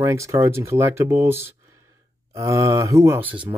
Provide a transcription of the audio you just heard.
Frank's Cards and Collectibles. Who else is